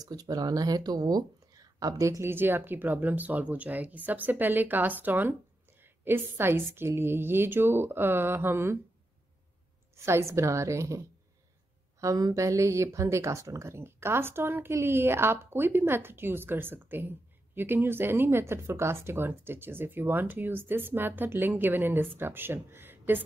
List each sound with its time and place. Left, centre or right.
0.0 s speech: right
2.2 s speech: right
9.9 s speech: right